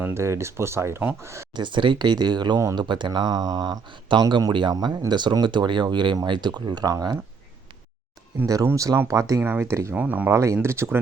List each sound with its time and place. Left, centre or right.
0.0 s speech: right
1.5 s speech: right
2.7 s speech: right
3.1 s speech: right
4.3 s speech: right
4.7 s speech: right
6.8 s speech: right
8.6 s speech: right
9.4 s speech: right
9.9 s speech: centre
10.3 s speech: right